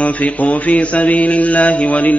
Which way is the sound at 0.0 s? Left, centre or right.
Left.